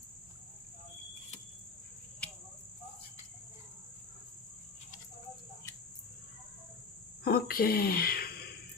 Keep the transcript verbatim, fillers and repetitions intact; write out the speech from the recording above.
Okay.